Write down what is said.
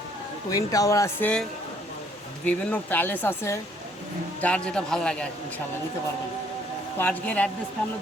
Twin tower আছে, বিভিন্ন palace আছে, যার যেটা ভালো লাগে ইনশাল্লাহ নিতে পারবেন। তো আজকের অ্যাড্রেসটা আমরা।